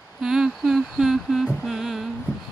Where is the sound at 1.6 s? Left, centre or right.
Centre.